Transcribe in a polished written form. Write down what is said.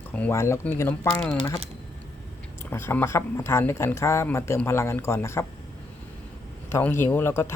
ของหวานแล้วก็มีขนมปังนะครับ มาครับมาครับมาทานด้วยกันครับ มาเติมพลังกันก่อนนะครับ ท้องหิวเราก็